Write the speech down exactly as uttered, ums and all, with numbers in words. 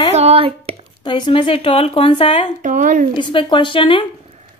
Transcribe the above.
Short. तो इसमें से टॉल कौन सा है? टॉल। इस पे क्वेश्चन है।